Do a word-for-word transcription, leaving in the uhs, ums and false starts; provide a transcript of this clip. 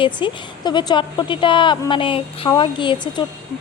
তবে চটপটিটা মানে খাওয়া গিয়েছে।